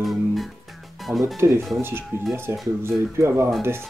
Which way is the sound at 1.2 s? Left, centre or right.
Right.